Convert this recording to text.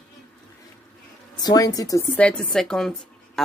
20 to 30 seconds.